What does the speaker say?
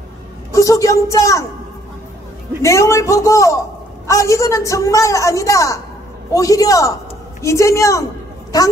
구속영장 내용을 보고 아, 이거는 정말 아니다. 오히려 이재명.